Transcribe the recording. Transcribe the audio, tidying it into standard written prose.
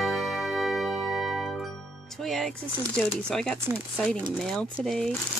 Toy Addicts, this is Jody. So I got some exciting mail today.